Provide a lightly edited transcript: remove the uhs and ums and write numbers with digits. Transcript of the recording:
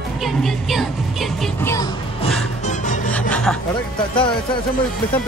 La verdad que me están.